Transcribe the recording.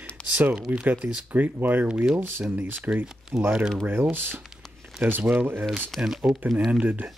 So we've got these great wire wheels and these great ladder rails, as well as an open-ended